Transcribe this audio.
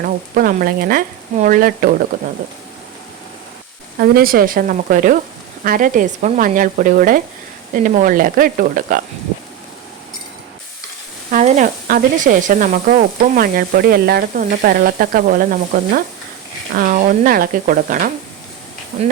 ഉപ്പ് നമ്മളിങ്ങനെ മുകളിലിട്ട് കൊടുക്കുന്നത്. അതിനുശേഷം നമുക്കൊരു അര ടീസ്പൂൺ മഞ്ഞൾപ്പൊടി കൂടെ ഇതിന്റെ മുകളിലേക്ക് ഇട്ട് കൊടുക്കാം. അതിനുശേഷം നമുക്ക് ഉപ്പും മഞ്ഞൾപ്പൊടി എല്ലായിടത്തും ഒന്ന് പെരളത്തക്ക പോലെ നമുക്കൊന്ന് ഇളക്കി കൊടുക്കണം. ഒന്ന്.